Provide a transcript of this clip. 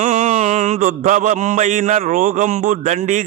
ఉద్భవంబైన రోగంబు దండి.